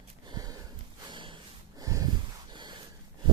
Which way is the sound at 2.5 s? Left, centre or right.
Centre.